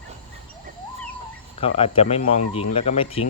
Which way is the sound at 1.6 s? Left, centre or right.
Centre.